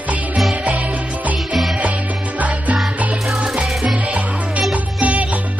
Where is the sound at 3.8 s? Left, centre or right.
Right.